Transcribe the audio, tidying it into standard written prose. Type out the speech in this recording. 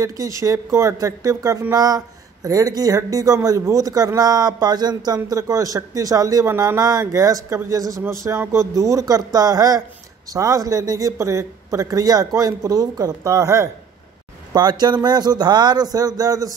पेट की शेप को अट्रैक्टिव करना, रीढ़ की हड्डी को मजबूत करना, पाचन तंत्र को शक्तिशाली बनाना, गैस कब्ज जैसी समस्याओं को दूर करता है, सांस लेने की प्रक्रिया को इम्प्रूव करता है, पाचन में सुधार, सिर दर्द।